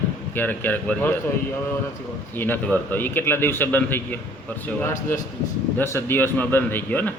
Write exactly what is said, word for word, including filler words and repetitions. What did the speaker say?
ક્યારેક ક્યારેક વળી જાય. વળતો એ હવે નથી વળતો. એ નથી વળતો. એ કેટલા દિવસે બંધ થઈ ગયો પરસેવો? આઠ દસ દિવસ. દસ જ દિવસમાં બંધ થઈ ગયો ને?